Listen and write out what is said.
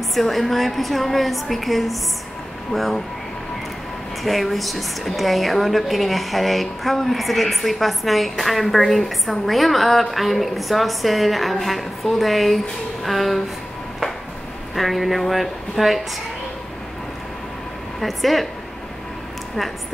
Still in my pajamas because, well, today was just a day. I wound up getting a headache, probably because I didn't sleep last night. I am burning Salam up. I am exhausted. I've had a full day of, I don't even know what, but that's it. That's